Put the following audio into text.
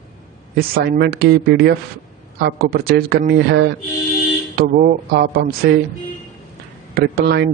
इस असाइनमेंट की PDF आपको परचेज करनी है तो वो आप हमसे 999।